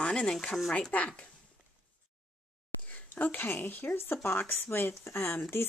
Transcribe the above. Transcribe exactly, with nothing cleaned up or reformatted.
And then come right back. Okay, here's the box with, um, these.